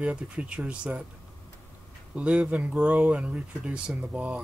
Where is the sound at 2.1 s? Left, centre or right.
Centre.